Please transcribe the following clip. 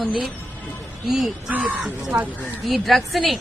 ఉంది. ఈ డ్రగ్స్ ని.